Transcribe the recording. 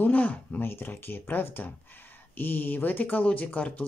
Луна, мои дорогие, правда? И в этой колоде карт.